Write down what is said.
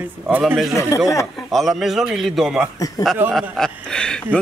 À la maison, дома. À la maison или дома? Дома. Ну.